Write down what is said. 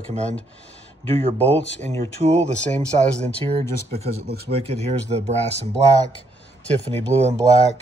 Recommend. Do your bolts and your tool the same size as the interior just because it looks wicked. Here's the brass and black, Tiffany blue and black.